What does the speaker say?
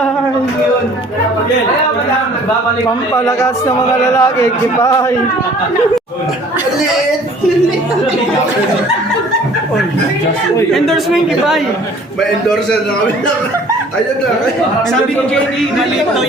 Pampalakas ng mga lalaki, Kipay. Endorsement, Kipay. May endorser na kami. Ayun na. Sabi ni Jenny, maliit daw.